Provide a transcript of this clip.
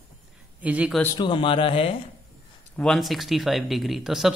Is equals to हमारा है 165 degree. तो सब।